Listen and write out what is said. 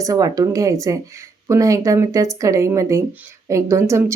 असं वाटून घ्यायचं आहे. पुन्हा एकदा मी त्याच कढईमध्ये 1-2 चमचे.